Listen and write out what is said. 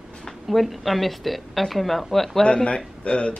What? I missed it. I came out. What happened? The